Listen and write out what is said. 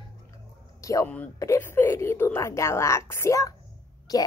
Que é o preferido na galáxia, que é.